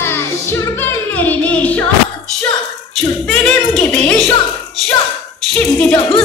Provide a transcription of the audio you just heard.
Çırp ellerini şak şak. Çırp benim gibi şak şak. Şimdi de.